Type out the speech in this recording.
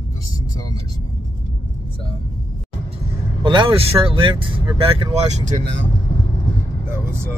Just until next month. So, well, that was short-lived. We're back in Washington now. That was